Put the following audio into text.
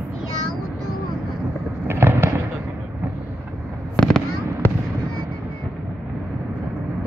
Sia udoma.